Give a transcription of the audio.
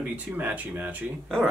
Be too matchy-matchy. All